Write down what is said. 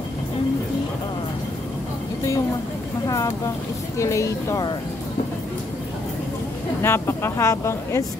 MTR. Ito yung mahabang escalator. Napakahabang.